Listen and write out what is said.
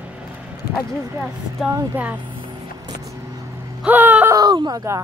I just got stung by. Oh my god.